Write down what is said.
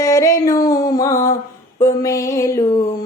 ચરણોમાં મેલું.